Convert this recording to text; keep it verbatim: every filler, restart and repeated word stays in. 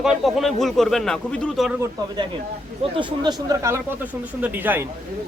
কখনোই ভুল করবেন না, খুবই দ্রুত অর্ডার করতে হবে। দেখেন কত সুন্দর সুন্দর কালার, কত সুন্দর সুন্দর ডিজাইন।